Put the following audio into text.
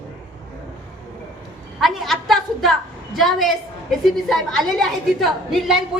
आणि आता सुद्धा ज्या वेळेस ACP साहेब आलेले आहेत तिथं हिललाईन.